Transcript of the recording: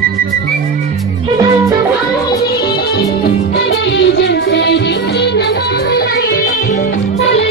रातो।